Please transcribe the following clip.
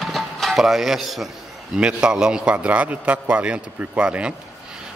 Para essa metalão quadrado tá 40 por 40.